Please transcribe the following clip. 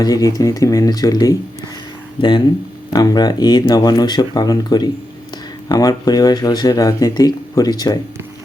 রীতিনীতি মেনে চলি। দেন আমরা ঈদ, নবান্ন উৎসব পালন করি। আমার পরিবারের সদস্যের রাজনৈতিক পরিচয়।